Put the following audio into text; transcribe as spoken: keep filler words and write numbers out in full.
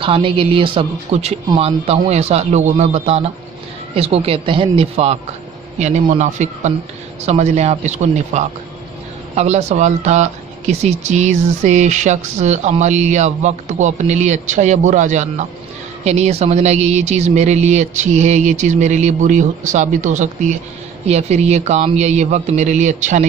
दिखाने के लिए सब कुछ मानता हूँ, ऐसा लोगों में बताना, इसको कहते हैं निफ़ाक, यानी मुनाफिकपन समझ लें आप इसको, निफ़ाक। अगला सवाल था किसी चीज़ से शख्स, अमल या वक्त को अपने लिए अच्छा या बुरा जानना, यानी ये समझना कि ये चीज़ मेरे लिए अच्छी है, ये चीज़ मेरे लिए बुरी साबित हो सकती है, या फिर ये काम या ये वक्त मेरे लिए अच्छा नहीं।